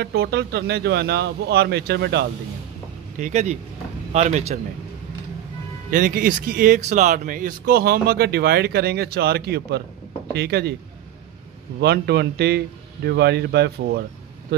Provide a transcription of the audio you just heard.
Total टर्ने जो है ना वो आर्मेचर में डाल दी हैं, ठीक है जी, आर्मेचर में, यानी कि इसकी एक स्लॉट में। इसको हम अगर डिवाइड करेंगे 4 के ऊपर, ठीक है जी, 120 डिवाइडेड बाय 4, तो